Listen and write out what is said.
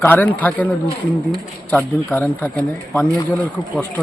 Current থাকে না 2-3 দিন, 4 দিন কারেন্ট থাকে না, পানীয় জলের খুব কষ্ট।